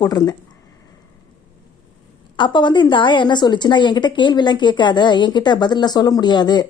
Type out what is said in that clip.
போட்டிருந்தேன். அப்போ வந்து இந்த ஆயா என்ன சொல்லிச்சுன்னா, என்கிட்ட கேள்வியெல்லாம் கேட்காத, என்கிட்ட பதிலெலாம் சொல்ல முடியாது.